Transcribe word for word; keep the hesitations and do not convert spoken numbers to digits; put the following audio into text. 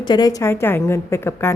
จะได้ใช้จ่ายเงินไปกับการ